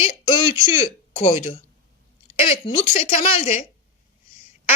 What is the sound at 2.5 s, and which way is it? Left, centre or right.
A woman's voice, left.